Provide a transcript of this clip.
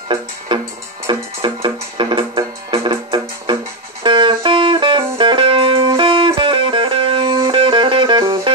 (no speech)